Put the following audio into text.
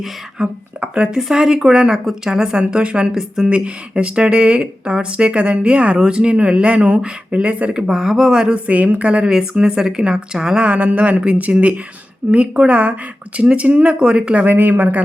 ప్రతిసారి కూడా నాకు చాలా సంతోషం అనిపిస్తుంది. ఎస్టర్డే థర్స్డే కదండి, ఆ రోజు నేను వెళ్ళాను. వెళ్ళేసరికి బాబావారు సేమ్ కలర్ వేసుకునేసరికి నాకు చాలా ఆనందం అనిపించింది. మీకు కూడా చిన్న చిన్న కోరికలు అవన్నీ మనకు.